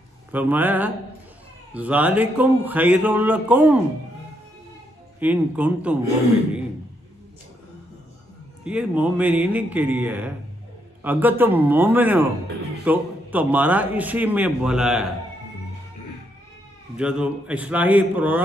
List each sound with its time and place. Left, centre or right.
0.3 s a man's voice: centre
5.2 s a man's voice: centre
8.6 s a man's voice: centre
16.9 s a man's voice: centre